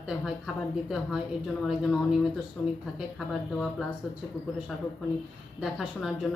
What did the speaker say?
হয়, খাবার দিতে হয়, এর জন্য আমার একজন অনিয়মিত শ্রমিক থাকে, খাবার দেওয়া প্লাস হচ্ছে পুকুরে সার্বক্ষণিক দেখাশোনার জন্য।